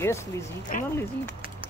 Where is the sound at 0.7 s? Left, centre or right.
Left.